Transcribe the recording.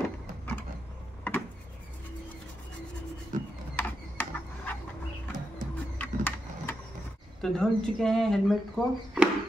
तो धुल चुके हैं हेलमेट को।